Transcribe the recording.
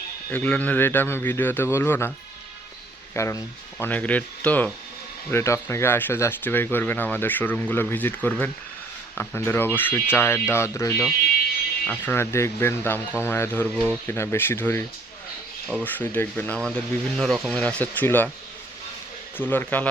এগুলোর রেট আমি ভিডিওতে বলবো না, কারণ অনেক রেট তো। রেট আপনাকে আসে জাস্টিফাই করবেন, আমাদের শোরুমগুলো ভিজিট করবেন। আপনাদের অবশ্যই চায়ের দাওয়াত রইল, আপনারা দেখবেন দাম কমায় ধরবো কিনা বেশি ধরি, অবশ্যই দেখবেন। আমাদের বিভিন্ন রকমের আছে চুলা, চুলার কালার।